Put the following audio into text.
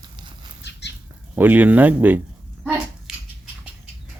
ઓલિયું નાખ બે.